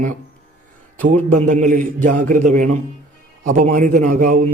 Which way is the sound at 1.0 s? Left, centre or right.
Right.